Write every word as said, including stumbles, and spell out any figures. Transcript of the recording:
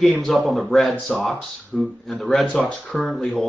games up on the Red Sox, who and the Red Sox currently hold